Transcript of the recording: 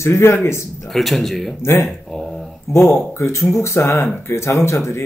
즐비하게 있습니다. 별천지예요? 네. 뭐 그 중국산 그 자동차들이.